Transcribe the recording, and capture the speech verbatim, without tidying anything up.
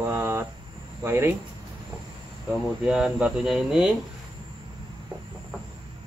Buat wiring. Kemudian batunya ini.